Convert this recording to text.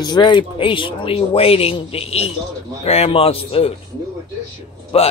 Very patiently waiting to eat Grandma's food. But